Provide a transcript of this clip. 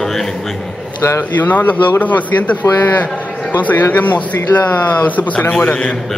Bilingüismo. Claro, y uno de los logros recientes fue conseguir que Mozilla se pusiera en guaraní.